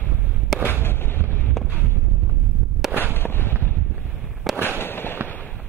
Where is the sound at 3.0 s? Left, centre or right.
Left.